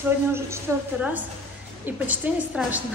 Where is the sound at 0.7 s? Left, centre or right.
Centre.